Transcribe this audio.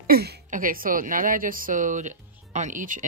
Okay, so now that I just sewed on each